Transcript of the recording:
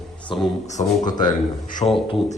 Саму котельню. Що тут?